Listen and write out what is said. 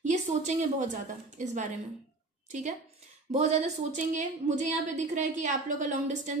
ये सोचेंगे बहुत ज़्यादा इस बारे में, ठीक है, बहुत ज़्यादा सोचेंगे। मुझे यहाँ पे दिख रहा है कि आप लोग का लॉन्ग डिस्टेंस।